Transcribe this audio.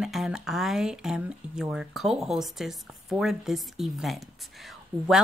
And I am your co-hostess for this event.